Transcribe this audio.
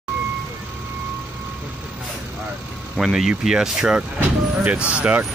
When the UPS truck gets stuck.